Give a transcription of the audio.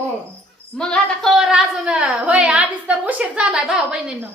मग आता कवर अजून होय, आधीच तर उशीर झालाय भाऊ बहिणींना.